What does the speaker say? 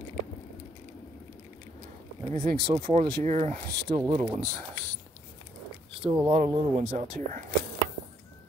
Everything so far this year, still little ones. Still a lot of little ones out here.